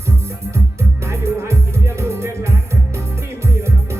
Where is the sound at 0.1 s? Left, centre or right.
Right.